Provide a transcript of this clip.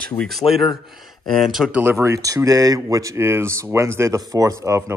2 weeks later and took delivery today, which is Wednesday, the 4th of November.